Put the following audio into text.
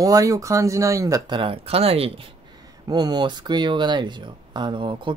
終わりを感じないんだったら、かなり、もう救いようがないでしょ。呼